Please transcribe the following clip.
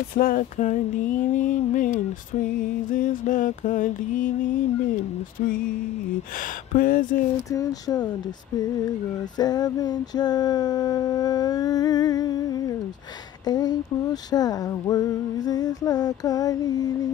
It's like Kylie Ministries, it's like Kylie Ministries, presenting Shonda Spears Adventures, April showers, it's like Kylie.